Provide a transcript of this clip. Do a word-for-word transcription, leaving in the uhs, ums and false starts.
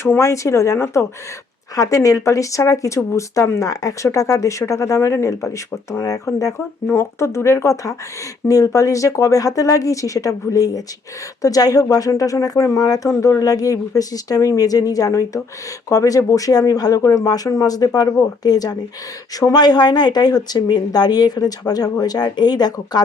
সময় ছিল জানো তো, হাতে নেল পালিশ ছাড়া কিছু বুঝতাম না। একশো টাকা দেড়শো টাকা দামেরও নেল পালিশ পরতাম। আর এখন দেখো নখ তো দূরের কথা, নেল পালিশ যে কবে হাতে লাগিয়েছি সেটা ভুলেই গেছি। তো যাই হোক, বাসন টাসন একেবারে মারাথন দৌড় লাগিয়ে এই বুফে সিস্টেমেই মেজে নিই, জানোই তো কবে যে বসে আমি ভালো করে বাসন মাজতে পারবো কে জানে, সময় হয় না, এটাই হচ্ছে মেন। দাঁড়িয়ে এখানে ঝপাঝপ হয়ে যায়। আর এই দেখো।